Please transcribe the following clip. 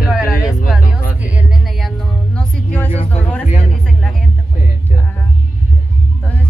Lo agradezco a Dios que el nene ya no sintió esos dolores que dicen la gente, pues. Sí, Ajá. Entonces,